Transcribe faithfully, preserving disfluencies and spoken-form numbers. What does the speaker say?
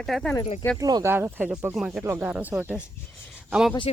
હતા ને એટલે કેટલો ગારો થાય છે પગમાં, કેટલો ગારો છોટે છે આમાં પછી.